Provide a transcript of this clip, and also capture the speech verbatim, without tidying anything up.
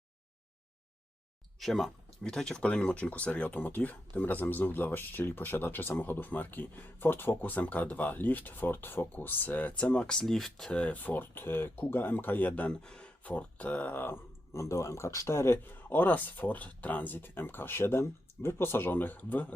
Siema, witajcie w kolejnym odcinku serii Automotive, tym razem znów dla właścicieli posiadaczy samochodów marki Ford Focus M K dwa Lift, Ford Focus C-Max Lift, Ford Kuga M K jeden, Ford Mondeo M K cztery oraz Ford Transit M K siedem wyposażonych w